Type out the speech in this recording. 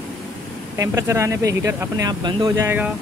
Temperature आने पे heater अपने आप बंद हो जाएगा।